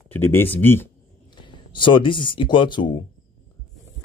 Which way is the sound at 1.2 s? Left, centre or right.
Centre.